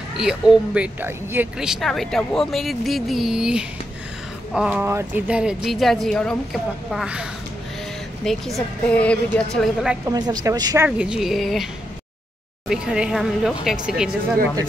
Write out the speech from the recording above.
ये ओम बेटा, ये कृष्णा बेटा, वो मेरी दीदी और इधर है जीजा जी और ओम के पापा। देख ही सकते हैं। वीडियो अच्छा लगे तो like, comment, subscribe और शेयर कीजिए। अभी खड़े हैं हम लोग टैक्सी के इंतजार में।